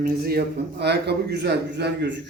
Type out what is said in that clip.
Yapın. Ayakkabı güzel güzel gözüküyor.